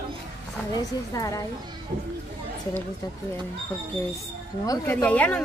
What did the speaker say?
¿Sabes si estará ahí? ¿Será que está aquí? Porque es... Porque de allá no.